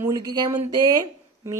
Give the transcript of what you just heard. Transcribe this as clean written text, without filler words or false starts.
मुलगी काय म्हणते? मी.